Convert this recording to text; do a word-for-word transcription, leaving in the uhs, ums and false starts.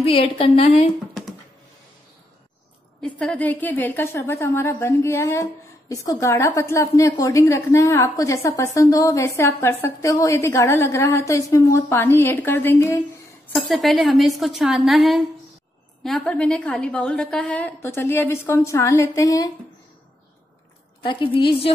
भी ऐड करना है। इस तरह देखिए बेल का शरबत हमारा बन गया है। इसको गाढ़ा पतला अपने अकॉर्डिंग रखना है, आपको जैसा पसंद हो वैसे आप कर सकते हो। यदि गाढ़ा लग रहा है तो इसमें मोर पानी ऐड कर देंगे। सबसे पहले हमें इसको छानना है। यहाँ पर मैंने खाली बाउल रखा है, तो चलिए अब इसको हम छान लेते हैं ताकि बीज जो।